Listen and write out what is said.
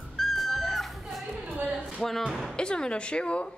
Bueno, eso me lo llevo.